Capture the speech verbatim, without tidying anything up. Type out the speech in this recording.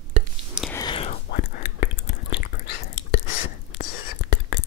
one hundred, one hundred percent sensitivity.